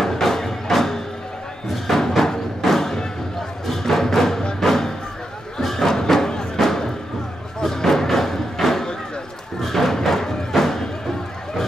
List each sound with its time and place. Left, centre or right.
0.0 s music: centre
9.6 s thump: centre
10.5 s music: centre